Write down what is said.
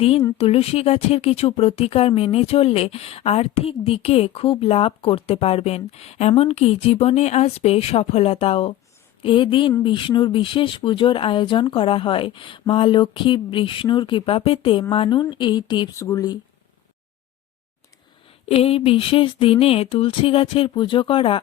দিন তুলসী গাছের কিছু প্রতিকার মেনে চললে আর্থিক দিকে খুব লাভ করতে পারবেন, এমনকি জীবনে আসবে সফলতাও। এদিন বিষ্ণুর বিশেষ পুজোর আয়োজন করা হয়। মা লক্ষ্মী বিষ্ণুর কৃপা পেতে মানুন এই টিপসগুলি। এই বিশেষ দিনে তুলসী গাছের পুজো করা।